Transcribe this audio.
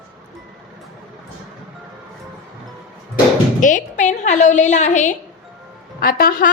एक पेन हलवलेला आहे. आता हा.